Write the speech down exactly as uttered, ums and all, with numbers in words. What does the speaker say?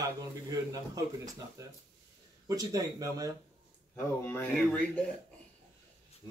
Not going to be good, and I'm hoping it's not that. What you think, Melman? Oh man. Can you read that?